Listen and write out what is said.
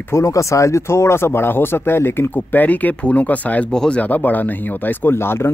फूलों का साइज़ भी थोड़ा सा बड़ा हो सकता है, लेकिन कुपेरी के फूलों का साइज़ बहुत ज़्यादा बड़ा नहीं होता। इसको लाल रंग